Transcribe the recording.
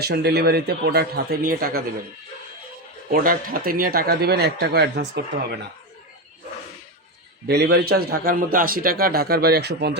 On ডেলিভারিতে product হাতে নিয়ে টাকা দেবেন, প্রোডাক্ট হাতে নিয়ে টাকা দেবেন, 1 টাকা অ্যাডভান্স করতে হবে না। ডেলিভারি চার্জ ঢাকার মধ্যে 80 টাকা, ঢাকার বাইরে 150।